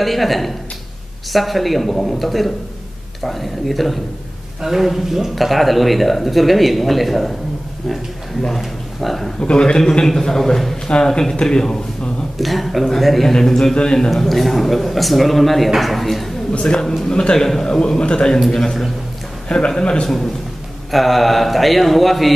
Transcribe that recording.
قذيفة ثانية السقف اللي جنبهم وتطير قطع قتلوه هنا. هذا هو الدكتور؟ قطعات الوريد. هذا دكتور جميل مؤلف هذا. الله يرحمه. وكان انتفعوا به. كان في التربية هو. لا، علوم إدارية. علوم إدارية عندنا. نعم، قسم العلوم المالية وصل فيها. بس متى تعين جامعة؟ إحنا بعد ما كان موجود. تعين هو في.